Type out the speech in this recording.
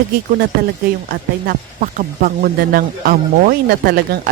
Lagay ko na talaga yung atay, napakabango na ng amoy na talagang.